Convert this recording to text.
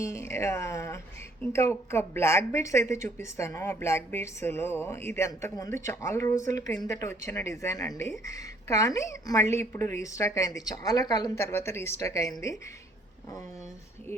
ఇంకా ఒక్క black beads అయితే చూపిస్తాను. ఆ బ్లాక్ బీడ్స్లో ఇది అంతకుముందు చాలా రోజుల క్రిందట వచ్చిన డిజైన్ అండి, కానీ మళ్ళీ ఇప్పుడు రీస్టాక్ అయింది. చాలా కాలం తర్వాత రీస్టాక్ అయింది. ఈ